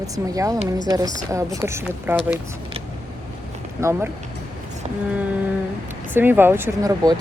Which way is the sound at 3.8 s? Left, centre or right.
Centre.